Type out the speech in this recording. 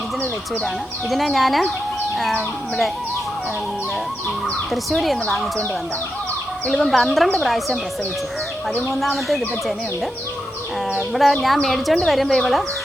Original വെച്ചൂരാണ്. ഇതിനെ ഞാൻ ഇവിടെ തൃശ്ശൂരിൽ നിന്ന് വാങ്ങിച്ചുകൊണ്ട് വന്നതാണ്. ഇവളിപ്പം 12 പ്രാവശ്യം പ്രസവിച്ചു. 13-ാമത്തേത് ഇപ്പം ചെനയുണ്ട്. ഇവിടെ ഞാൻ മേടിച്ചുകൊണ്ട് വരുമ്പോൾ ഇവൾ